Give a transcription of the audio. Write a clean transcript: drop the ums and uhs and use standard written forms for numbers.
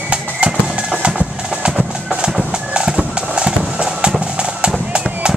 (no speech)